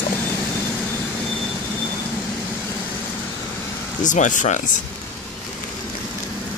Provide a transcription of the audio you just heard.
This is my friends.